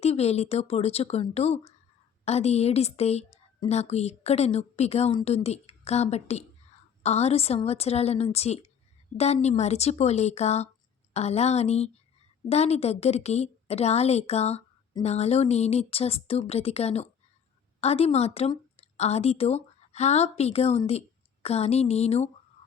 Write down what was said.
వేలితో పొడుచుకుంటూ, అది ఏడిస్తే నాకు ఇక్కడ నొప్పిగా ఉంటుంది కాబట్టి 6 సంవత్సరాల నుంచి దాన్ని మరిచిపోలేక, అలా అని దాని దగ్గరికి రాలేక నాలో నేనే చస్తూ బ్రతికాను. అది మాత్రం ఆదితో హ్యాపీగా ఉంది. కానీ నేను.